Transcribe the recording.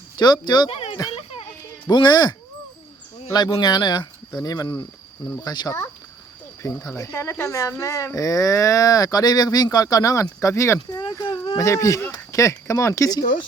จุ๊บจุ๊บ บูงา ไล่บูงาหน่อยเหรอตัวนี้มันไม่ค่อยชอบ พิงเท่าไหร่ תן את המהמם. เอ๊ะกอดได้พี่พิงกอดกอดน้องก่อนกอดพี่ก่อน ไม่ใช่พี่ โอเค come on kissing.